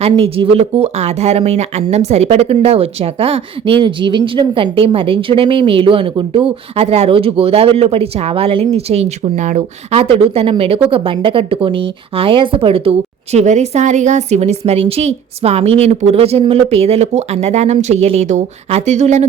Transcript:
అన్ని జీవులకు ఆధారమైన అన్నం సరిపడకుండా వచ్చాక నేను జీవించడం కంటే మరణించడమే మేలు అనుకుంటూ అతడు ఆ రోజు గోదావరిలో పడి చావాలని నిశ్చయించుకున్నాడు. అతడు తన మెడకొక బండ కట్టుకొని ఆయాసపడుతూ చివరిసారిగా శివుని స్మరించి, స్వామి, నేను పూర్వజన్మలో పేదలకు అన్నదానం చెయ్యలేదు, అతిథులను